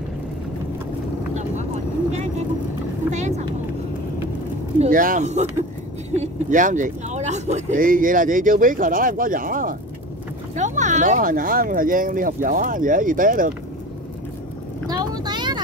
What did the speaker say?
Dám. Dám gì? Chị, vậy là chị chưa biết hồi đó em có võ mà. Đúng rồi. Đó hồi nhỏ em thời gian em đi học võ dễ gì té được. Đâu có té.